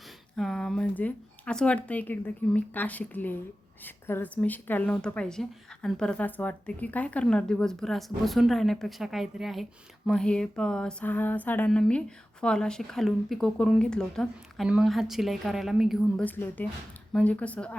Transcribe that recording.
म्हणजे असं वाटतं एक एकदा की मी का शिकले, खरंच मी शिकायला नव्हतं पाहिजे. आणि परत असं वाटतं की काय करणार दिवसभर असं बसून राहण्यापेक्षा काहीतरी आहे. मग हे 6 साड्यांना मी फॉल असे खालून पिको करून घेतलं होतं आणि मग हात शिलाई करायला मी घेऊन बसले होते. म्हणजे कसं.